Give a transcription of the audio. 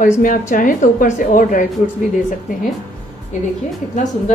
और इसमें आप चाहें तो ऊपर से और ड्राई फ्रूट्स भी दे सकते हैं। ये देखिए कितना सुंदर।